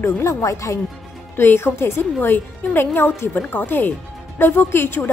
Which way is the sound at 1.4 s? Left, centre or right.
Left.